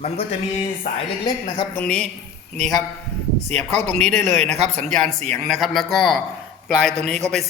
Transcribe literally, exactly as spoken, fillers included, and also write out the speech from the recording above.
มันก็จะมีสายเล็กๆนะครับ ตรงนี้นี่ครับ เสียบเข้าตรงนี้ได้เลยนะครับ สัญญาณเสียงนะครับ แล้วก็ปลายตรงนี้ก็ไป